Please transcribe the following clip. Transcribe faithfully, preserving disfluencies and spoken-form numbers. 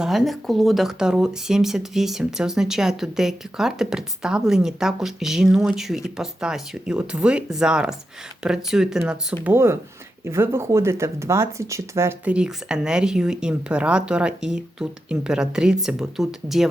Загальних колодах Таро сімдесят вісім, це означає, тут деякі карти представлені також жіночою іпостасю. І от ви зараз працюєте над собою, і ви виходите в двадцять четвертий рік з енергією імператора і тут імператриці, бо тут.